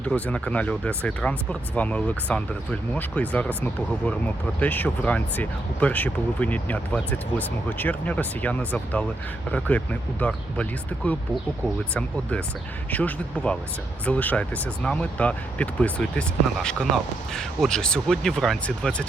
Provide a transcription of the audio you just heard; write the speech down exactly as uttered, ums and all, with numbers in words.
Друзі, на каналі Одеса і Транспорт. З вами Олександр Вельмошко. І зараз ми поговоримо про те, що вранці у першій половині дня двадцять восьмого червня росіяни завдали ракетний удар балістикою по околицям Одеси. Що ж відбувалося? Залишайтеся з нами та підписуйтесь на наш канал. Отже, сьогодні вранці двадцять